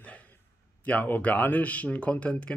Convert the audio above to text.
ja, organischen Content